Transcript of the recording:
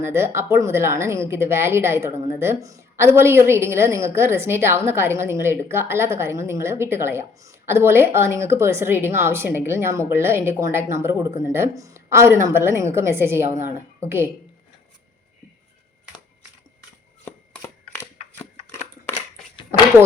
അപ്പോൾ മുതലാണ് നിങ്ങൾക്കിത് വാലിഡ് ആയി തുടങ്ങുന്നത്. അതുപോലെ ഈ ഒരു റീഡിങ്ങിൽ നിങ്ങൾക്ക് റെസനേറ്റ് ആവുന്ന കാര്യങ്ങൾ നിങ്ങൾ എടുക്കുക, അല്ലാത്ത കാര്യങ്ങൾ നിങ്ങൾ വിട്ടുകളയുക. അതുപോലെ നിങ്ങൾക്ക് പേഴ്സണൽ റീഡിംഗ് ആവശ്യമുണ്ടെങ്കിൽ ഞാൻ മുകളിൽ എന്റെ കോൺടാക്ട് നമ്പർ കൊടുക്കുന്നുണ്ട്. ആ ഒരു നമ്പറിൽ നിങ്ങൾക്ക് മെസ്സേജ് ചെയ്യാവുന്നതാണ്. ഓക്കെ, അപ്പോൾ.